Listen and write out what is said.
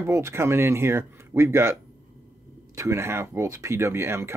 Volts coming in here. We've got 2.5 volts PWM.